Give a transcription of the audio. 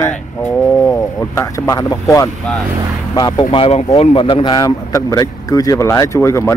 អូអូនតាក់ច្បាស់របស់គាត់ បាទ បាទពុកម៉ែបងប្អូនបើដឹងថាទឹកម្រេចគឺជាបន្លែជួយខមមិន។